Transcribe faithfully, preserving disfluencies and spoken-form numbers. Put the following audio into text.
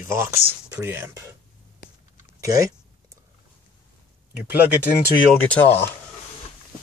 Vox preamp. Okay? You plug it into your guitar.